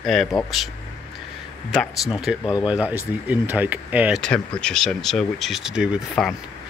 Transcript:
Airbox. That's not it, by the way, that is the intake air temperature sensor, which is to do with the fan.